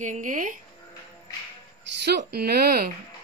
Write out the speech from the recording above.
लिखेंगे सुन।